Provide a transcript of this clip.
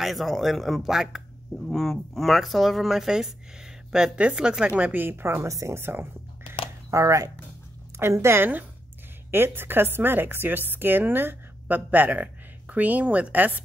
Eyes all and black marks all over my face. But this looks like might be promising, so all right. And then It Cosmetics, Your Skin But Better. Cream with